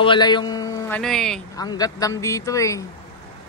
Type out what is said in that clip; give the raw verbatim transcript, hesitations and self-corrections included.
Wala yung ano eh, Angat Dam dito eh.